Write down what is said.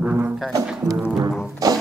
Okay.